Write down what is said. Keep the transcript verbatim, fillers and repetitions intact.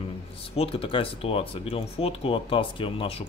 С фоткой такая ситуация. Берем фотку, оттаскиваем нашу.